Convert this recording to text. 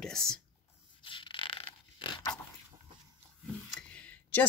Just